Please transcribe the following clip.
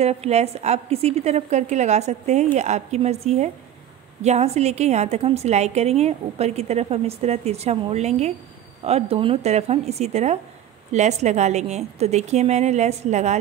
तरफ लेस आप किसी भी तरफ करके लगा सकते हैं, ये आपकी मर्ज़ी है। यहाँ से लेके यहाँ तक हम सिलाई करेंगे। ऊपर की तरफ हम इस तरह तिरछा मोड़ लेंगे और दोनों तरफ हम इसी तरह लेस लगा लेंगे। तो देखिए मैंने लेस लगा।